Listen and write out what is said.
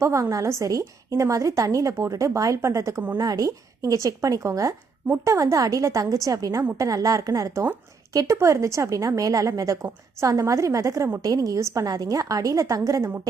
வாங்கினாலும் சரி, இந்த மாதிரி தண்ணியில் போட்டுட்டு பாயில் பண்ணுறதுக்கு முன்னாடி நீங்கள் செக் பண்ணிக்கோங்க. முட்டை வந்து அடியில் தங்குச்சு அப்படின்னா முட்டை நல்லா இருக்குன்னு அர்த்தம். கெட்டு போயிருந்துச்சு அப்படின்னா மேலால் மிதக்கும். ஸோ அந்த மாதிரி மிதக்கிற முட்டையை நீங்கள் யூஸ் பண்ணாதீங்க. அடியில் தங்குற அந்த முட்டை.